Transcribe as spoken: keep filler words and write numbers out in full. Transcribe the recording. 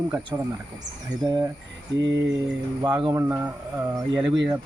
കച്ചവടം നടക്കും. ഇത് ഈ വാഗമണ്ണ്, ഇലവീഴാ.